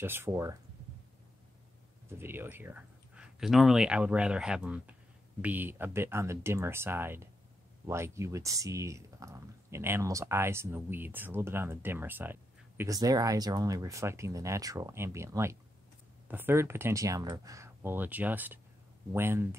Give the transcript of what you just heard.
Just for the video here. Because normally I would rather have them be a bit on the dimmer side, like you would see an animal's eyes in the weeds, a little bit on the dimmer side, because their eyes are only reflecting the natural ambient light. The third potentiometer will adjust when